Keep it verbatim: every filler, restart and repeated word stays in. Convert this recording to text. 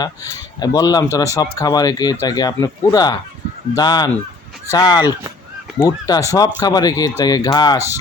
বললাম তারা সব খাবারে খেয়ে থাকে। আপনার কুড়া, ধান, চাল, ভুট্টা সব খাবারে খেয়ে থাকে, ঘাস।